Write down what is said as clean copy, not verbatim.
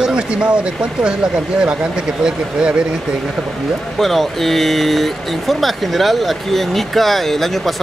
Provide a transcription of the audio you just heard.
Un estimado de cuánto es la cantidad de vacantes que puede haber en esta oportunidad. Bueno, en forma general, aquí en Ica el año pasado